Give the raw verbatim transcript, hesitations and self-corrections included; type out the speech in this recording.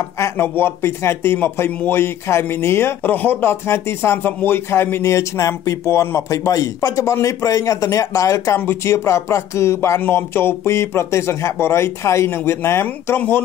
អនុវត្តពីថ្ងៃទីម្ភៃមួយខែមីនារហូតដល់ថ្ងៃទីសាមសិបមួយខែមីនាឆ្នាំពីរពាន់ម្ភៃបី។ បច្ចុប្បន្ននេះប្រេងឥន្ធនៈដែលកម្ពុជាប្រើប្រាស់គឺបាននាំចូលពីប្រទេសសិង្ហបុរី ថៃ និងវៀតណាម។ ក្រុមហ៊ុន